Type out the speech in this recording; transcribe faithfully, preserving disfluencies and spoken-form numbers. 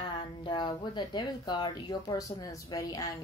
And uh, with the Devil card, your person is very angry.